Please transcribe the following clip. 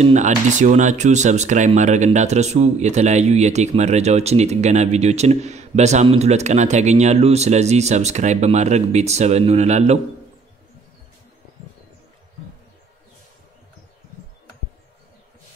አዲስ የሆናችሁ subscribe ማድረግ እንዳትረሱ። የተለያዩ የ tech መረጃዎችን፣ የጥገና ቪዲዮችን በሳምንት 2 ቀናት ያገኛሉ። ስለዚህ subscribe በማድረግ ቤተሰብ እንሁን እላለሁ።